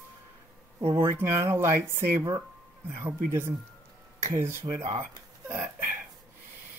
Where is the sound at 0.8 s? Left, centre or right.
Right.